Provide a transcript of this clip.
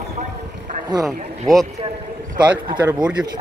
Вот так в Петербурге в